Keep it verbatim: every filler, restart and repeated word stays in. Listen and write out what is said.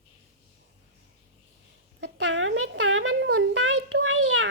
พ่อจ๋าแม่จ๋ามันหมุนได้ด้วยอ่ะ